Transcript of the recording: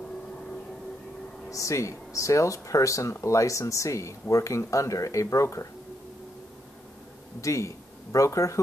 C. Salesperson licensee working under a broker. D. Broker who